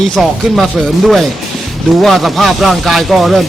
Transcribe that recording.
ศอกขึ้นมาเสริมด้วย ดูว่าสภาพร่างกายก็เริ่ม